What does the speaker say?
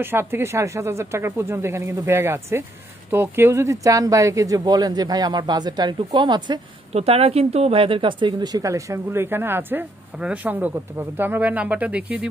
7 থেকে 7,500 টাকার পর্যন্ত এখানে কিন্তু ব্যাগ আছে। তো কেউ যদি চান ভাইকে যে বলেন যে ভাই আমার বাজেটটা একটু কম আছে, তো তারা কিন্তু ভাইয়াদের কাছ থেকে কিন্তু সেই কালেকশনগুলো এখানে আছে, আপনারা সংগ্রহ করতে পারবেন। তো আমরা ভাইয়ের নাম্বারটা দেখিয়ে দিব।